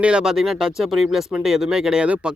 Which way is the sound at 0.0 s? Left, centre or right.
Centre.